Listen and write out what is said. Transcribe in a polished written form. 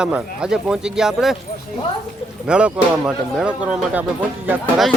આજે પહોંચી ગયા આપણે મેળો કરવા માટે. મેળો કરવા માટે આપણે પહોંચી ગયા.